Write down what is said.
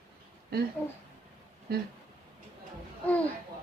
เออ เออ